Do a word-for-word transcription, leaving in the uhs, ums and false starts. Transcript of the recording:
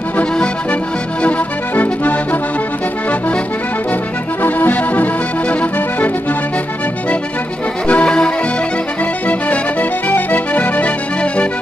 (no speech)